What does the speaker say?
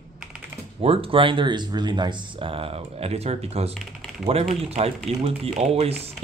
WordGrinder is really nice editor because whatever you type, it will be always